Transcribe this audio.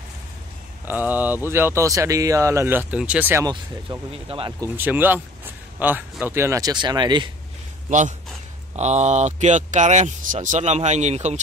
Vũ Duy Auto sẽ đi lần lượt từng chiếc xe một để cho quý vị các bạn cùng chiêm ngưỡng. Đầu tiên là chiếc xe này đi. Vâng, Kia Carens sản xuất năm 2000.